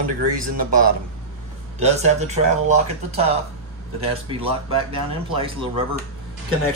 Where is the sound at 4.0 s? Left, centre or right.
Centre.